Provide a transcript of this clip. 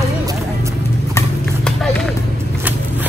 Đây.